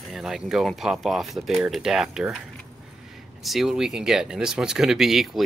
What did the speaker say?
And I can go and pop off the Baird adapter and see what we can get. And this one's going to be equally